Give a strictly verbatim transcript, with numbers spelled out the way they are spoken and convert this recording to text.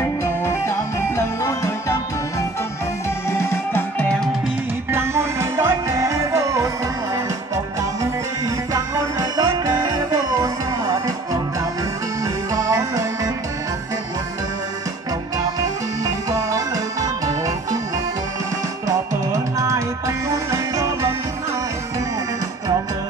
ចាំផ្លូវអូនអើយចាំផ្លូវទុំចាំទាំងពីប្រាំងអូនអើយដូចទេវសាបងចាំពីប្រាំងអូនអើយដូចទេវសាបងចាំពីវោលើមកជួបបងចាំពីវោលើមកជួបក្រពើណាយតអូនអើយក្រវឹងណាយក្រពើ។